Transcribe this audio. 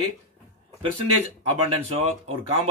Percentage அபண்டன்ஸோ ஒரு.